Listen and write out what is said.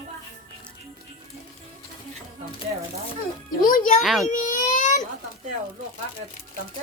ตำแจ่วได้ อีมูเยอะ อ้าว ไม่วิน ตำแจ่วลวกผักตำแจ่